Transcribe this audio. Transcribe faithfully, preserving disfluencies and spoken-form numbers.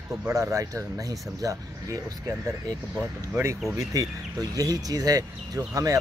को बड़ा राइटर नहीं समझा। ये उसके अंदर एक बहुत बड़ी खूबी थी। तो यही चीज़ है जो हमें।